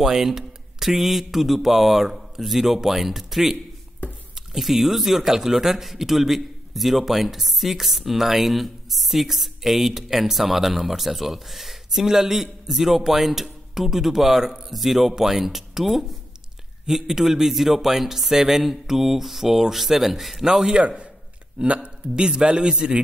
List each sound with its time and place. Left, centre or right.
0.0 s a man's voice: centre
20.4 s a man's voice: centre
21.5 s a man's voice: right